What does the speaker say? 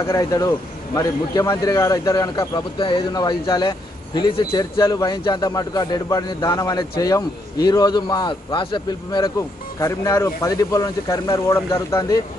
అవుతాడు. మరి ముఖ్యమంత్రి గారు ఇద్దరు కనుక ప్రభుత్వం ఏదైనా వహించాలి. పిలిచి చర్చలు వహించేంత మటుకు ఆ డెడ్ బాడీని దానం అనేది చేయం. ఈరోజు మా రాష్ట్ర పిలుపు మేరకు కరీంనగర్ 10 డిపోల నుంచి కరీంనగర్ పోవడం జరుగుతుంది.